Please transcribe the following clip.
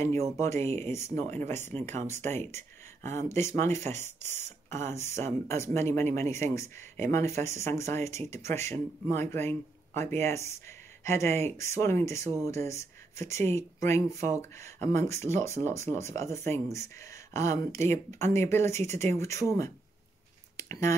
Your body is not in a rested and calm state. This manifests as many, many, many things. It manifests as anxiety, depression, migraine, IBS, headaches, swallowing disorders, fatigue, brain fog, amongst lots and lots and lots of other things. And the ability to deal with trauma. Now,